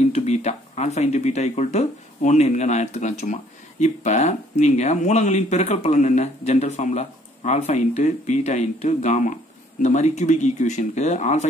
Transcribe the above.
Into beta, alpha into beta equal to 1 என்க நான் எடுத்துக்கலாம் சும்மா. இப்போ நீங்கள் மூலங்களின் பெருக்கல் பலன் என்ன? General formula alpha into beta into gamma. இந்த மாதிரி கியூபிக் ஈக்குவேஷனுக்கு ஆல்ஃபா.